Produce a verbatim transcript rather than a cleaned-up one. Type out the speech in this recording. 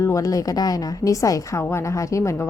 ล้วนๆเลยก็ได้นะนิสัยเขาอะนะคะ ที่เหมือนกับ